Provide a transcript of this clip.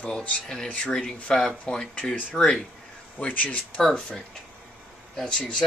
Volts, and it's reading 5.23, which is perfect. That's exactly.